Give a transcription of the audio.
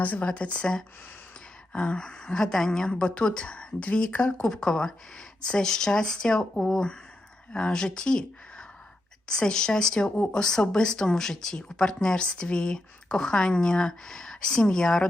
Назвати це гадання, бо тут двійка кубкова — це щастя у житті, це щастя у особистому житті, у партнерстві, кохання, сім'я.